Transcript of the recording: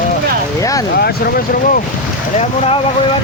Ayan. Surubo, surubo. Kalihan muna, bago iwan.